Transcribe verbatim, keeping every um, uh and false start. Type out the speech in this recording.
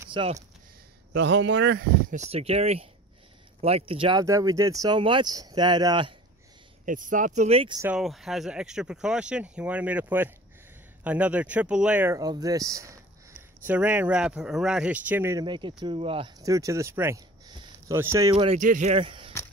So the homeowner, Mister Gary, liked the job that we did so much that uh, it stopped the leak. So as an extra precaution, he wanted me to put another triple layer of this saran wrap around his chimney to make it through, uh, through to the spring. So I'll show you what I did here.